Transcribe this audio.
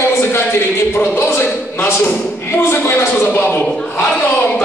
Музикантів, які продовжать нашу музику і нашу забаву. Гарного вам.